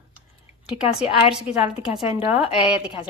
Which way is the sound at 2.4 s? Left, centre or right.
Centre.